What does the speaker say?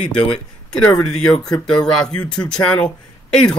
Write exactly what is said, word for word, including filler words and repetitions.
We do it. Get over to the Yo Crypto Rock YouTube channel, eight hundred.